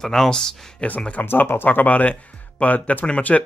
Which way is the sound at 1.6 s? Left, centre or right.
Left.